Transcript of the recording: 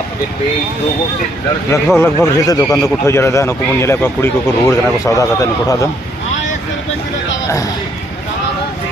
ᱞᱟᱜᱽᱵᱷᱟᱜᱽ ᱰᱷᱮᱨ ᱛᱮ ᱫᱚᱠᱟᱱ ᱫᱚᱠᱚ ᱩᱴᱷᱟᱹᱣ ᱡᱟᱣᱨᱟᱭᱮᱫᱟ᱾ ᱱᱩᱠᱩ ᱵᱚᱱ ᱧᱮᱞᱮᱫ ᱠᱚᱣᱟ, ᱠᱩᱲᱤ ᱠᱚᱠᱚ ᱨᱩᱣᱟᱹᱲ ᱠᱟᱱᱟ ᱠᱚ ᱥᱟᱣᱫᱟ ᱠᱟᱛᱮ ᱱᱩᱠᱩ ᱴᱟᱜ ᱫᱚ᱾